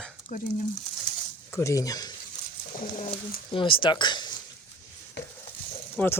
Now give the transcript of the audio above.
Корінням. Корінням. Зразу. Ось так. От.